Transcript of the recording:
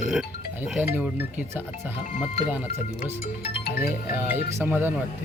आणि त्या निवडणुकीचा आजचा हा मतदानाचा दिवस आणि एक समाधान वाटते.